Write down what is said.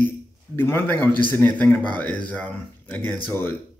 The one thing I was just sitting there thinking about is, again, so.